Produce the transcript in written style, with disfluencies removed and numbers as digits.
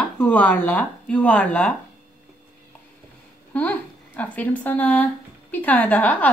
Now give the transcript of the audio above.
Yuvarla, yuvarla. Hı, aferin sana. Bir tane daha.